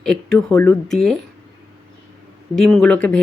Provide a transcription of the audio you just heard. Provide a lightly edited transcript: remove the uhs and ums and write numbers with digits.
একটু হলুদ দিয়ে ডিমগুলোকে।